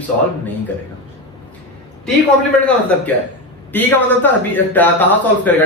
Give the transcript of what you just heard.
Solve नहीं करेगा। T complement का मतलब क्या है? टी का मतलब था ताहा सॉल्व करेगा।